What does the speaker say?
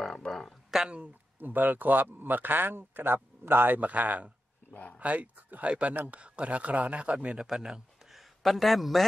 បាទ កាន់អំបិលគ្រាប់មួយខាង ក្តាប់ដាយមួយខាង ហើយប៉ុណ្ណឹងគាត់ថាក្រណាស់ គាត់មានតែប៉ុណ្ណឹង ប៉ុន្តែមិន